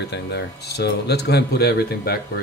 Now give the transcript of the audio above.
Everything there. So let's go ahead and put everything back where